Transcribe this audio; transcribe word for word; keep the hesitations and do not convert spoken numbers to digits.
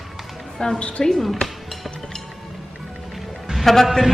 Ben tutayım mı? Tabaklarımı.